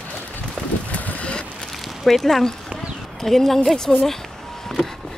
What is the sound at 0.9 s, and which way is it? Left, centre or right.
Vehicle, left.